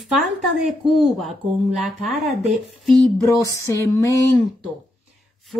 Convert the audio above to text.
Infanta de Cuba con la cara de fibrocemento.